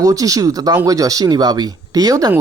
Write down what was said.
ကိုကြည့်ရှုသူ1000ခွဲကျော်ရှိနေပါပြီ။ဒီရုပ်သံကို။